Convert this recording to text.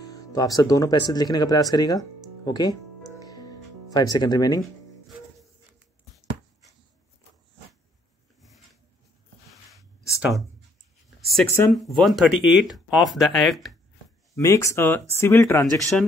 तो आप सब दोनों पैसेज लिखने का प्रयास करिएगा। Okay, 5 second remaining, start. Section 138 of the Act makes a civil transaction.